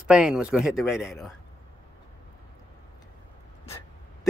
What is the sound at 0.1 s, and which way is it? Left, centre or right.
Speech, centre.